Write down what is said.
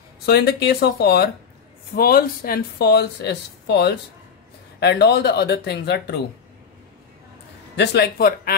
So in the case of OR, false and false is false and all the other things are true. Just like for